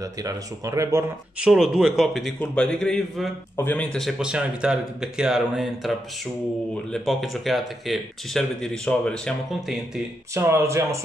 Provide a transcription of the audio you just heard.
Da tirare su con Reborn. Solo due copie di Called by the Grave. Ovviamente, se possiamo evitare di beccare un hand trap sulle poche giocate che ci serve di risolvere, siamo contenti. Se no la usiamo.